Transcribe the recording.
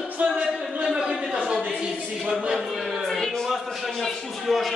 Și noi am primit așa o decizie, să informăm. Dumneavoastră așa ne-a spus, eu așa.